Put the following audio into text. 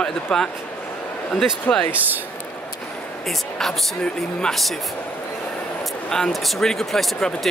Right at the back, and this place is absolutely massive, and it's a really good place to grab a